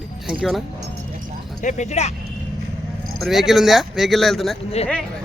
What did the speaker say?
Thank you అన్న. మరి vehicle ఉందా? వెహికల్లో వెళ్తున్నా.